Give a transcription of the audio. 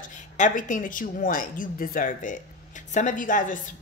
Everything that you want, you deserve it. Some of you guys are